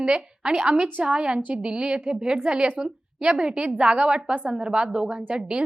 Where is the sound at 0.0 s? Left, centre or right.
Centre.